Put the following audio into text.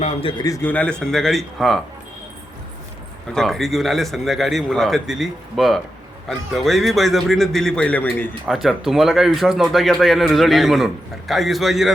आमच्या घरीच घेऊन आले संध्याकाळी. आमच्या घरी घेऊन आले संध्याकाळी, मुलाखत दिली. आणि दवाई बी बळजबरीनंच दिली पहिल्या महिन्याची. अच्छा, तुम्हाला काही विश्वास नव्हता की आता याने रिझल्ट येईल म्हणून? अरे काय विश्वास येईल?